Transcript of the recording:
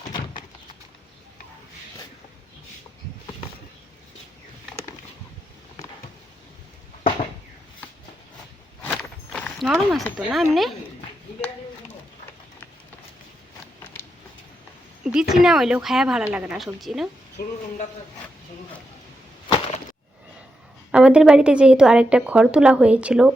নরম আছে তো না এমনি? বিচি না হইলেও খায়া ভালো লাগে না সবজি না। আমাদের বাড়িতে যেহেতু আরেকটা ঘর তোলা হয়েছিল,